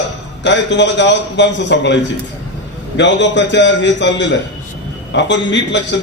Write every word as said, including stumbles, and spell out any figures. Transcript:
काय, तुम्हाला गावात माणसं सांभाळायची, गावगाव प्रचार हे चाललेलं आहे. आपण नीट लक्ष.